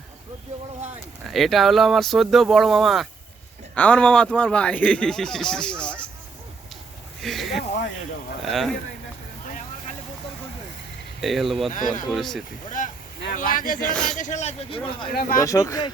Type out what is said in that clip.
এটা হলো আমার সদ্য বড় মামা, আমার মামা তোমার ভাই। হ্যাঁ। এই হলো বর্তমান পরিস্থিতি দর্শক।